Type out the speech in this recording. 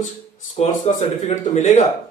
Scores का certificate तो मिलेगा।